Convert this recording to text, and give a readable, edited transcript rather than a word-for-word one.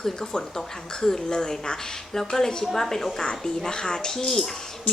คืนก็ฝนตกทั้งคืนเลยนะ แล้วก็เลยคิดว่าเป็นโอกาสดีนะคะที่